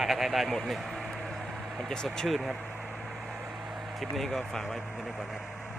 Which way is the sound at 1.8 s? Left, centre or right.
Centre.